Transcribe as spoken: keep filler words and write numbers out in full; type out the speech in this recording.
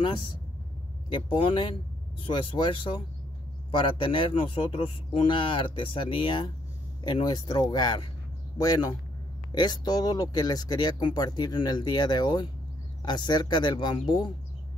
Que ponen su esfuerzo para tener nosotros una artesanía en nuestro hogar. Bueno, es todo lo que les quería compartir en el día de hoy acerca del bambú.